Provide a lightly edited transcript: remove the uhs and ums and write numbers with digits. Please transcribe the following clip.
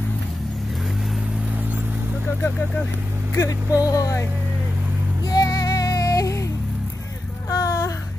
Go, go, go, go, go. Good boy. Yay! Oh.